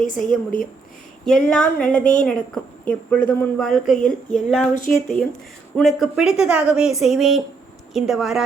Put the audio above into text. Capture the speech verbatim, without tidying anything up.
செய்ய முடியும். எல்லாம் நல்லதே நடக்கும். எப்பொழுதும் உன் வாழ்க்கையில் எல்லா விஷயத்தையும் உனக்கு பிடித்ததாகவே செய்வேன். இந்த வாரா.